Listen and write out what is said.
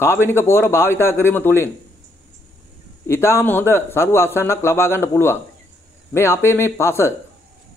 කාබනික පොහොර භාවිතා කිරීම තුළින් ඉතාම හොඳ සරු අස්වැන්නක් ලබා ගන්න පුළුවන්. මේ අපේ මේ පස.